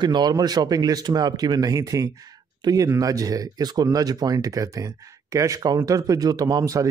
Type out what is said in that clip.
कि normal shopping list में आपकी में नहीं थी, तो ये नज है, इसको नज पॉइंट कहते हैं। कैश काउंटर पे जो तमाम सारी